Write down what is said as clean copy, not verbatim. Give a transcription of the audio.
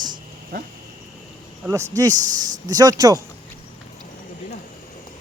Ha? Alas 10, 18. Gabi na.